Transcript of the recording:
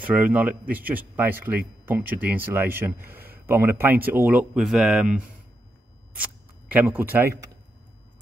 Through. Not this just basically punctured the insulation, but I'm going to paint it all up with chemical tape.